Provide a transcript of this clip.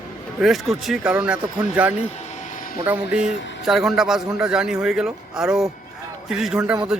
Rest করছি, কারণ এতক্ষণ জার্নি মোটামুটি 4 ঘন্টা 5 ঘন্টা জার্নি হয়ে গেল, আরও 30 ঘন্টার মতো।